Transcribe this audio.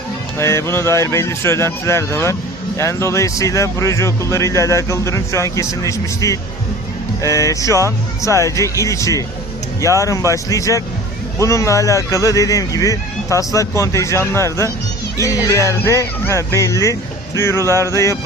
Buna dair belli söylentiler de var. Yani dolayısıyla proje okullarıyla alakalı durum şu an kesinleşmiş değil. Şu an sadece il içi yarın başlayacak. Bununla alakalı dediğim gibi taslak kontenjanlar da illerde belli duyurularda yapılır.